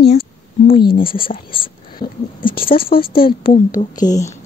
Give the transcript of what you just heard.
Muy innecesarias. Quizás fue este el punto que